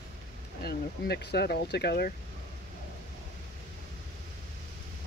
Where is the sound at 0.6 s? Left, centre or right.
Left.